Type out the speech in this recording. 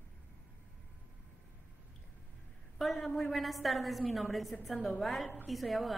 Hola, muy buenas tardes. Mi nombre es Seth Sandoval y soy abogada.